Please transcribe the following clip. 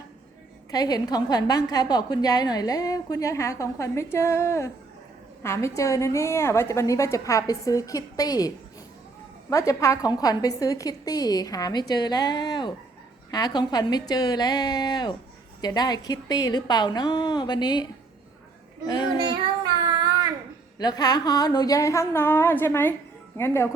ใครเห็นของขวัญบ้างคะบอกคุณยายหน่อยแล้ว คุณยายหาของขวัญไม่เจอ หาไม่เจอนะเนี่ยว่าจะวันนี้ว่าจะพาไปซื้อคิตตี้ ว่าจะพาของขวัญไปซื้อคิตตี้ หาไม่เจอแล้ว หาของขวัญไม่เจอแล้ว จะได้คิตตี้หรือเปล่าเนาะวันนี้ อยู่ในห้องนอน แล้วคะฮอหนูอยู่ในห้องนอนใช่ไหมงั้นเดี๋ยว